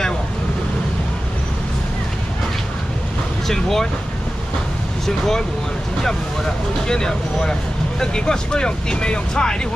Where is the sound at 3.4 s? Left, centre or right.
Centre.